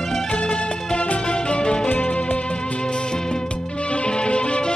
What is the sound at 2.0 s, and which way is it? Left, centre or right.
Music, left.